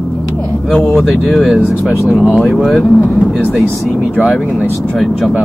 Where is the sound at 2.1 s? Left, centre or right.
Left.